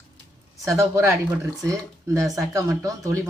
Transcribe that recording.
சதை பூரா அடிபட்டுருச்சு. இந்த சக்கை மட்டும் தொளி.